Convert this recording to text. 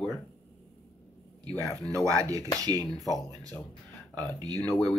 Were? You have no idea because she ain't been following. So, do you know where we